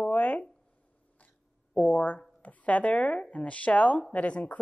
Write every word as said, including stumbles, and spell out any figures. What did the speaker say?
Or the feather and the shell that is included.